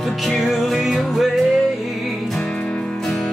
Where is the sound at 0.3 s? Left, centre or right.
Centre.